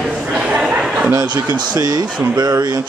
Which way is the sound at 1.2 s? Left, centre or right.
Right.